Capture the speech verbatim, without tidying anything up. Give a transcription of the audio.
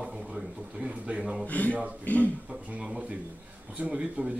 України. Тобто він видає нормативні акти, також ненормативні. У цьому відповіді.